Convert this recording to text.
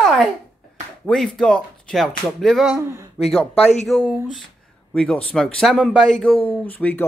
Hi. We've got chow chopped liver, we got bagels, we got smoked salmon bagels, we got